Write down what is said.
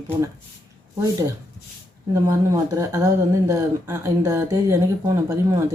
போனேன். போயிட்டு இந்த மருந்து மாத்திரை, அதாவது வந்து இந்த தேதி அன்றைக்கி போனேன், 13ஆம்.